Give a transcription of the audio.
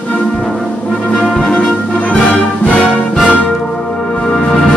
(no speech)